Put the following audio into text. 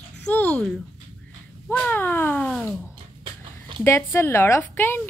Full. Wow! That's a lot of candles.